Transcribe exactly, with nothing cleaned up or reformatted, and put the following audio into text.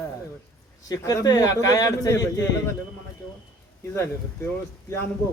शिकत आता मोठं जर तुम्ही काय अडचण येते. लिहिलं, यायला झालेलं म्हणा किंवा हे झालेलं, त्यावेळेस ते अनुभव.